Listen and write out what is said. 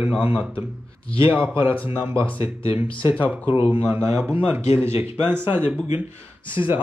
Anlattım. Y aparatından bahsettim. Setup kurulumlarından. Ya bunlar gelecek. Ben sadece bugün size